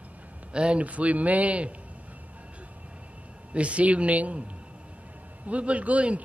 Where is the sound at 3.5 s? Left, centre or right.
Right.